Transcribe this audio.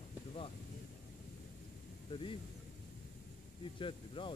2, 3 i 4. Bravo.